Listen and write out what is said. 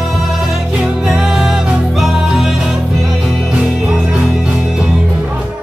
I can never find a fear.